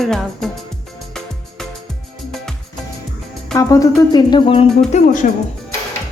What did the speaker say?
রাখবো। আপাতত তেলটা গরম করতে বসাবো।